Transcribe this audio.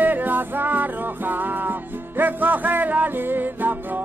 Las arroja, recoge la linda flor.